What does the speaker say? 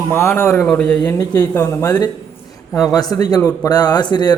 மாணவர்களுடைய எண்ணிக்கைக்கு தகுந்த மாதிரி வசதிகள் உட்பட ஆசிரியர்.